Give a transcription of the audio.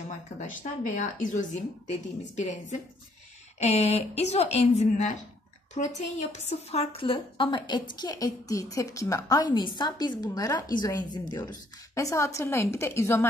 Arkadaşlar veya izozim dediğimiz bir enzim. İzoenzimler protein yapısı farklı ama etki ettiği tepkime aynıysa biz bunlara izoenzim diyoruz. Mesela hatırlayın, bir de izomer.